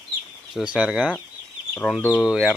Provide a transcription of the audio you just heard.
చూసారుగా, రెండు.